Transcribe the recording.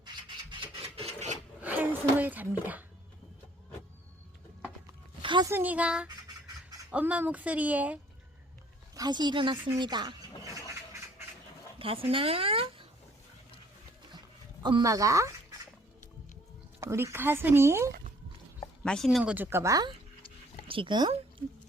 한숨을 잡니다. 가순이가 엄마 목소리에 다시 일어났습니다. 가순아, 엄마가 우리 가순이 맛있는 거 줄까봐 지금.